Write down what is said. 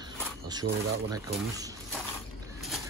I'll show you that when it comes.